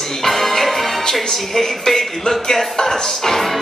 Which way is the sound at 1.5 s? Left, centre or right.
Centre.